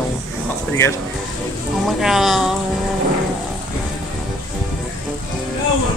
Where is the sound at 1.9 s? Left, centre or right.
Centre.